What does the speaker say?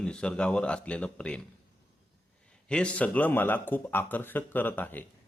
निसर्गावर असलेलं प्रेम, हे सगळं मला खूप आकर्षक करत आहे.